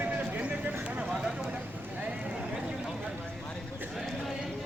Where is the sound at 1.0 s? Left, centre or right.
Centre.